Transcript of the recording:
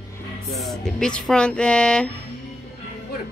The beachfront there.